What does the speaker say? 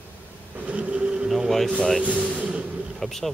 No Wi-Fi. Pubsub.